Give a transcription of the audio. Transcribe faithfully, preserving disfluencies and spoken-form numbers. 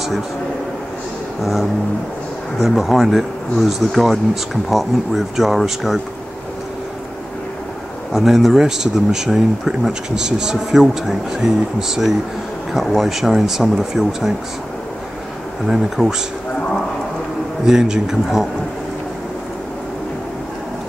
Um, then behind it was the guidance compartment with gyroscope, and then the rest of the machine pretty much consists of fuel tanks. Here you can see cutaway showing some of the fuel tanks, and then of course the engine compartment.